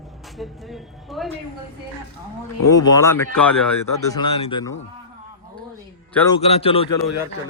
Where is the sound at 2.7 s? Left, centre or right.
Centre.